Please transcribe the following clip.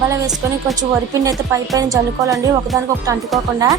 వేసుకొని కొంచెం వరిపిండి అయితే పై పైన చల్లుకోవాలండి, ఒకదానికి ఒకటి అంటుకోకుండా.